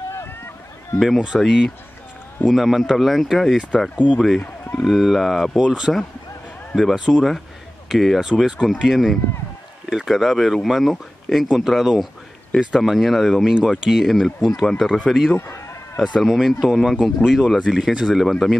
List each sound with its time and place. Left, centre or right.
0.9 s speech: centre
15.3 s run: left
16.0 s speech: centre